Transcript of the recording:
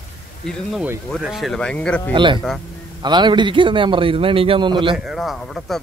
ഇരുന്ന് പോയി. ഒരു രക്ഷയില്ല, ഭയങ്കര ഫീൽ. അല്ലേ? അതാണ് ഇവിടെ ഇരിക്കുന്നത് ഞാൻ പറഞ്ഞു, ഇരുന്ന് എണീക്കാൻ തോന്നില്ല. എടാ അവിടത്തെ.